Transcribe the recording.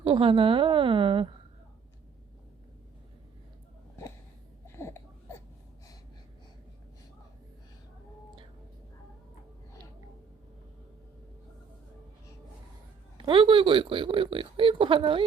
하나. 어이구, 어이구, 어이구, 어이구, 어이구, 어이구, 하나.